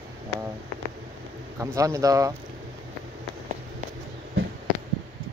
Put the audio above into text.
감사합니다.